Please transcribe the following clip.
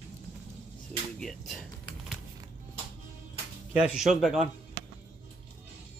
See what we get. Cash, your shield's back on.